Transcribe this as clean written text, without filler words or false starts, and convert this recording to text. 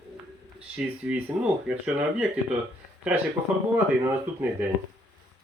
6-8. Ну, якщо на об'єкті, то краще пофарбувати і на наступний день.